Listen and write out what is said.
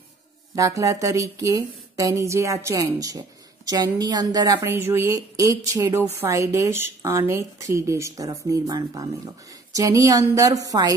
દાખલા તરીકે તેની જે આ ચેન છે, ચેનની અંદર આપણે જોઈએ એક છેડો 5 ડેશ અને 3 ડેશ તરફ નિર્માણ પામેલો, જેની અંદર 5.